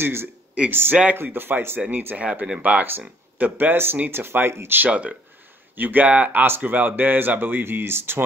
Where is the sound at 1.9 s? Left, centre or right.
Right.